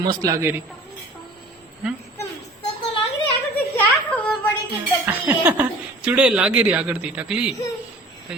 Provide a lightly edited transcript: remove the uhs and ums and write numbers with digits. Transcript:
મસ્ત લાગે રહી. હમ? તો મસ્ત તો લાગ રહી, આગળથી ક્યાં ખબર પડે કે ટકલી है? ચુડેલ લાગે રહી આગળથી ટકલી.